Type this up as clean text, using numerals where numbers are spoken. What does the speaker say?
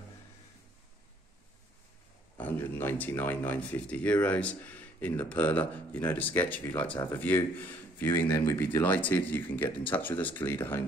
199,950 euros in La Perla. You know the sketch. If you'd like to have a viewing, then we'd be delighted. You can get in touch with us, Calida Home.